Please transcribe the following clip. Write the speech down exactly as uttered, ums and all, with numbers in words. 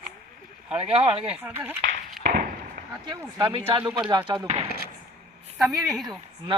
હળગે હો, હળગે. હળગે છે? આ કેવું છે? તમે ચાંદ ઉપર જાઓ, ચાંદ ઉપર. તમે બેસી જાઓ. ના.